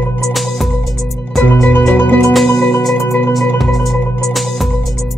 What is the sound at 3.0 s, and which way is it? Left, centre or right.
Music, left.